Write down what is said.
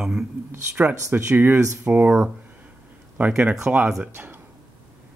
struts that you use for like in a closet.